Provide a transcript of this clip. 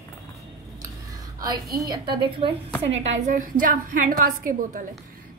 आ ई एतऽ देखबै सैनिटाइजर जा हैंड वॉशके बोतल है।